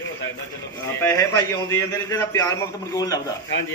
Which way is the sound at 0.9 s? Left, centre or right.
Centre.